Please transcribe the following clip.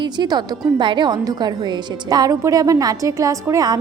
দিয়েছি ততক্ষণ বাইরে অন্ধকার হয়ে এসেছে। তার উপরে আবার নাচের ক্লাস করে।